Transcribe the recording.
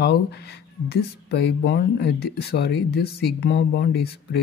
How this pi bond, this sigma bond is